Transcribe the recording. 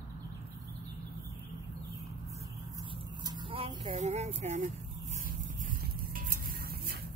I'm coming, I'm coming.